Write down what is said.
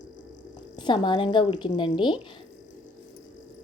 సమానంగా ఉడికిందండి.